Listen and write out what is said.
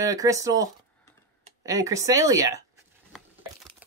Crystal and Cresselia.